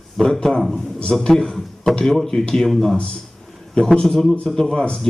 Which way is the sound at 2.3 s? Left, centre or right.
Left.